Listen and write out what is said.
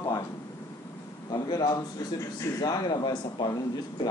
Página. Tá liberado. Se você precisar gravar essa página no disco,